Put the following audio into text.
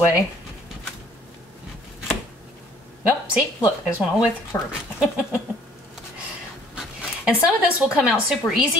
Way. Nope, see, look, I just went all the way through. And some of this will come out super easy.